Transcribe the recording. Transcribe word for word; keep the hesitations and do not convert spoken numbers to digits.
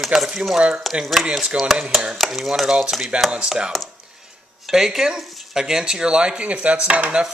We've got a few more ingredients going in here, and you want it all to be balanced out. Bacon, again, to your liking. If that's not enough